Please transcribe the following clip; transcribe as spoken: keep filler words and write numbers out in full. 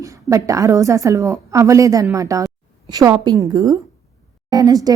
But ఆ రోజు అసలు అవ్వలేదన్నమాట షాపింగ్. వెనస్డే.